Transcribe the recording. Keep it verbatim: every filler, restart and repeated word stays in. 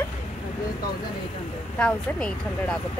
ಅದು thousand eight hundred. Thousand eight hundred ಆಗುತ್ತೆ.